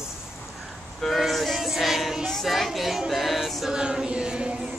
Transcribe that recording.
First and Second Thessalonians.